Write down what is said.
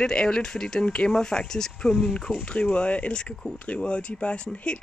Lidt ærgerligt, fordi den gemmer faktisk på min kodriver, og jeg elsker kodriver, og de er bare sådan helt.